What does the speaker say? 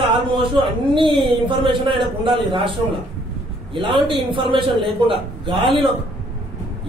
Almost అన్ని information ఆయనకు ఉండాలి రాష్ట్రంలో. ఎలాంటి ఇన్ఫర్మేషన్ లేకుండా గాలిలో.